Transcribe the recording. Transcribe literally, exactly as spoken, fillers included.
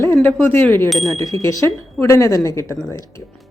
എന്റെ പുതിയ വീഡിയോയുടെ നോട്ടിഫിക്കേഷൻ ഉടനെ തന്നെ കിട്ടുന്നതായിരിക്കും.